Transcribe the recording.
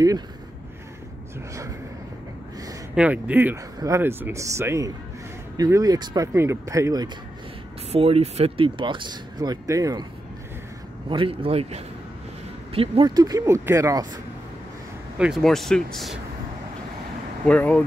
Dude. You're like, dude, that is insane. You really expect me to pay like 40, 50 bucks? Like, damn. What are you, like, where do people get off? Like, some more suits. Where all